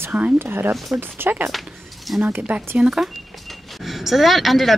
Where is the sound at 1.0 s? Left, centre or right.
Right.